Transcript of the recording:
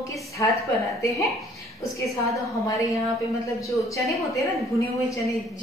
के साथ बनाते हैं। उसके साथ हमारे यहाँ पे मतलब जो चने होते हैं ना, भुने हुए चने।